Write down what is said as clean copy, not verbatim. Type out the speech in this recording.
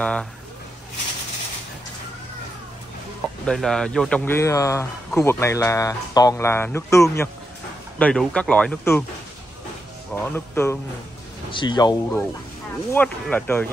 Đây là vô trong cái khu vực này là toàn là nước tương nha, đầy đủ các loại nước tương, có nước tương, xì dầu đồ quá là trời.